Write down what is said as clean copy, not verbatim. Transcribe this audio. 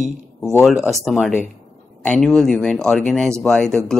World Asthma Day, annual event organized by the